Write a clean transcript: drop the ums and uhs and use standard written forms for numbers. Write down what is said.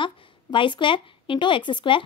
Y square into x square.